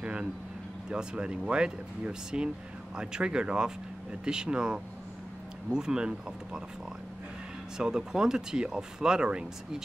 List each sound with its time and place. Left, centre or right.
0.0 s a sound: centre
0.8 s speech: centre
7.7 s speech: centre